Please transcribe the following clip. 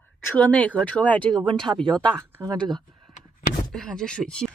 车内和车外这个温差比较大，看看这个，看看这水汽。